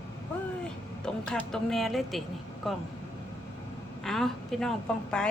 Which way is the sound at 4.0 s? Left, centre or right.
Centre.